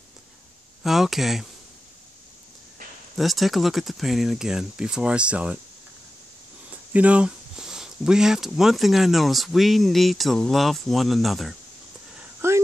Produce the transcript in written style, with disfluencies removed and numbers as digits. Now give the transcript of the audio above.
Okay. Let's take a look at the painting again before I sell it. You know, we have to, one thing I noticed, we need to love one another. I